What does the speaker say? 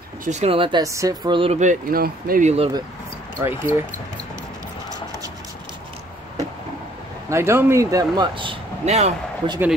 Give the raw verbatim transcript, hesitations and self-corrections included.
Just gonna let that sit for a little bit, you know, maybe a little bit right here. And I don't mean that much. Now, what you're gonna